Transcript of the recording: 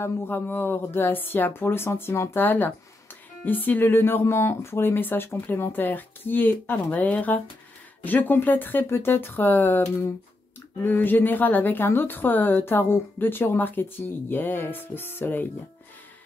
Amour à mort de Asia pour le sentimental. Ici, le Lenormand pour les messages complémentaires qui est à l'envers. Je compléterai peut-être le général avec un autre tarot de Ciro Marchetti. Yes, le soleil.